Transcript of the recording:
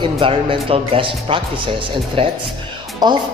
Environmental Best Practices and Threats of